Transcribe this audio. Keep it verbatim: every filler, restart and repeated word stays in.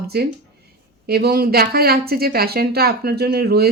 ভাবছেন এবং দেখা যাচ্ছে যে প্যাশনটা আপনার জন্য রয়েছে।